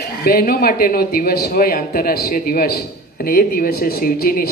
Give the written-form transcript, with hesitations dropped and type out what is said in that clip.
બહેનો માટેનો દિવસ હોય, આંતરરાષ્ટ્રીય દિવસ, અને એ દિવસે શિવજીની.